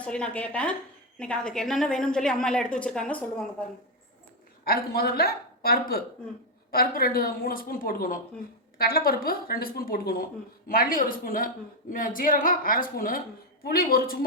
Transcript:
சொல்லி நான் கேட்டேன். இன்னைக்கு அதுக்கு என்னென்ன வேணும்னு சொல்லி அம்மா எல்லாம் எடுத்து வச்சிருக்காங்க, சொல்லுவாங்க பாருங்க. அதுக்கு முதல்ல பருப்பு. பருப்பு 2-3 ஸ்பூன் போட்டுக்கணும். கடலைப்பருப்பு 2 ஸ்பூன் போட்டுக்கணும். மல்லி 1 ஸ்பூனு, ஜீரகம் அரை ஸ்பூனு, புளி ஒரு சும்மா.